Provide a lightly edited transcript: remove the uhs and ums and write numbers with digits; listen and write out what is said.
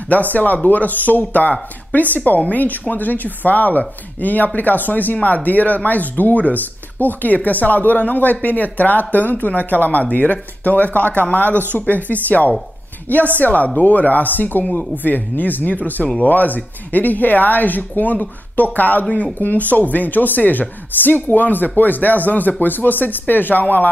Da seladora soltar, principalmente quando a gente fala em aplicações em madeira mais duras. Por quê? Porque a seladora não vai penetrar tanto naquela madeira, então vai ficar uma camada superficial. E a seladora, assim como o verniz nitrocelulose, ele reage quando tocado com um solvente, ou seja, 5 anos depois, 10 anos depois, se você despejar uma